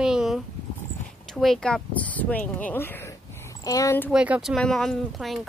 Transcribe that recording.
To wake up swinging and wake up to my mom playing.